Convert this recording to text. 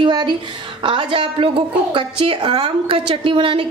तिवारी। आज आप लोगों को कच्चे आम का चटनी बनाने।